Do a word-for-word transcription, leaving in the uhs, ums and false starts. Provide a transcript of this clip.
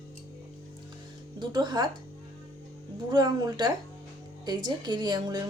দুটো হাত বুড়ো আঙুলটা এই যে কেরি আঙুলের।